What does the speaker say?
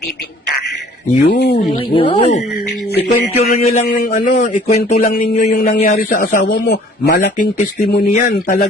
Bibinta. Yun, oo. Ikwento niyo lang yung ano, ikwento lang ninyo yung nangyari sa asawa mo. Malaking testimony yan. Talaga.